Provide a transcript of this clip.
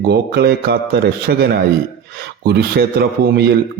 ഗോക്കളെ കാത്ത രക്ഷകനായി കുരുക്ഷേത്ര ഭൂമിയിൽ.